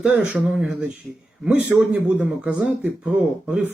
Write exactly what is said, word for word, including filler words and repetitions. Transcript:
Вітаю, шановні глядачі. Ми сьогодні будемо казати про реформу.